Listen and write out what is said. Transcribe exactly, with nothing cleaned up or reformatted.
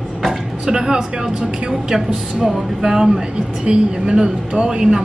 Så det här ska alltså koka på svag värme i tio minuter innan.